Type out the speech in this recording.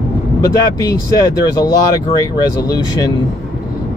But that being said, there is a lot of great resolution.